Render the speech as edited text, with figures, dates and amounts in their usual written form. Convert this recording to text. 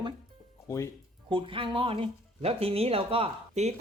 ไหม คุย ขูดข้างหม้อนี่ แล้วทีนี้เราก็ตี